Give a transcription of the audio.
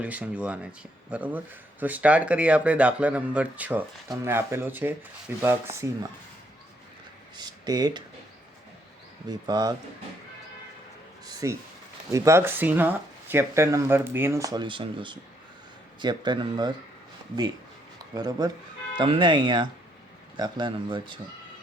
Solution જોવાના છે, બરાબર? તો સ્ટાર્ટ કરીએ આપણે. દાખલા નંબર 6 તમને આપેલો છે વિભાગ સીમાં, સ્ટેટ વિભાગ સી. વિભાગ સીમાં ચેપ્ટર નંબર 2નું સોલ્યુશન જોશું. ચેપ્ટર નંબર 2, બરોબર? તમને અહીંયા દાખલા નંબર 6.